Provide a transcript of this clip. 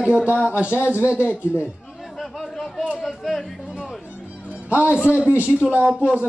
Ghiota, așa-s vedetile. Hai, Sebi, și tu la o poză.